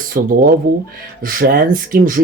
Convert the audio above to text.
Слову, женским же.